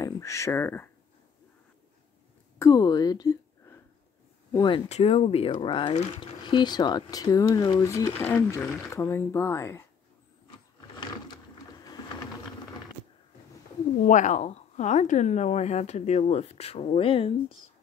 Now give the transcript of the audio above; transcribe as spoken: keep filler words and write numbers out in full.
I'm sure. Good. When Toby arrived, he saw two nosy engines coming by. Well, I didn't know I had to deal with twins.